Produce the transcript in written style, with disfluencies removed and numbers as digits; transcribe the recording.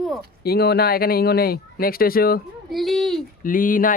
ইঙো না, এখানে ইঙো নেই। নেক্সট এসো। লি। লি না।